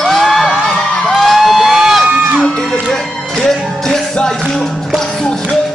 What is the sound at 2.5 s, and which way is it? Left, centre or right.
Music, centre.